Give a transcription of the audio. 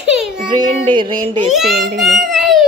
Rain day, rain day, sane day नहीं।